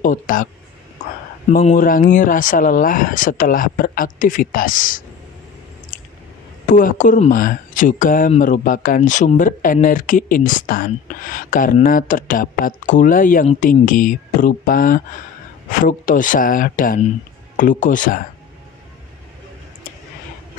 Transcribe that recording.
Otak, mengurangi rasa lelah setelah beraktivitas. Buah kurma juga merupakan sumber energi instan karena terdapat gula yang tinggi berupa fruktosa dan glukosa.